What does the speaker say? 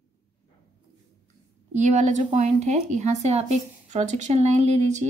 ये वाला जो पॉइंट है यहाँ से आप एक प्रोजेक्शन लाइन ले लीजिए।